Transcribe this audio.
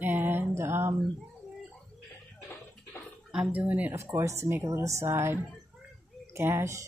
And I'm doing it, of course, to make a little side cash.